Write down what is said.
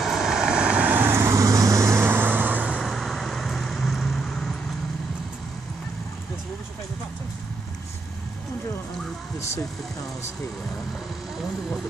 Yeah, so what was your favourite part? I wonder on the supercars here, I wonder what the